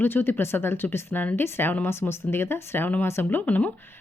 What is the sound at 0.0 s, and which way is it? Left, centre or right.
Speech, left.